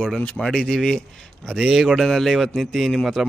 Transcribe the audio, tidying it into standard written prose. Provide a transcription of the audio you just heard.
Godowns ಮಾಡಿದ್ದೀವಿ. ಅದೇ ಗೋಡನಲ್ಲೇ ಇವತ್ತು ನಿಂತು ನಿಮ್ಮ ಹತ್ರ.